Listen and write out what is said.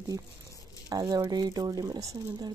As I already told you, मेरे sir में दर्द।